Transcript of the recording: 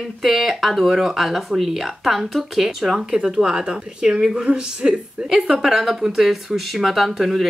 Adoro alla follia, tanto che ce l'ho anche tatuata per chi non mi conoscesse. E sto parlando appunto del sushi, ma tanto è inutile.